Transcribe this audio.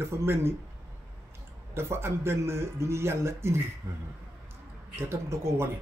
Dafa mel ni dafa am benn lu ñu Yàlla indi te tam da ko wane.